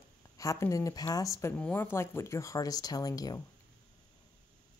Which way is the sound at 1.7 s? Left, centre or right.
Left.